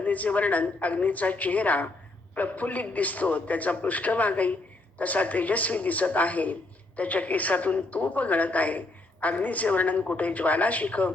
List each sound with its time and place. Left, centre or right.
0.0 s a man's voice: left